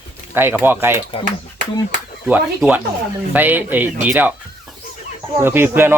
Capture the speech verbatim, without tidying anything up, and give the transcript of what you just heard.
ไก่กับพ่อไก่ จวดจวดใส่ไอ้บีแล้ว เพื่อพี่เพื่อน้อง